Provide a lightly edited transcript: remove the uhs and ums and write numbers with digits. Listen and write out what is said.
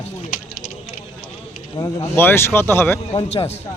বয়স কত হবে? 50।